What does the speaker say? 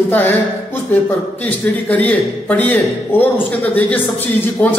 मिलता है उस पेपर की स्टडी करिए, पढ़िए और उसके अंदर देखिए सबसे इजी कौन सा।